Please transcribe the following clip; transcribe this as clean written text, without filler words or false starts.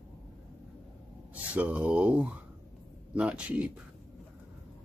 So, not cheap.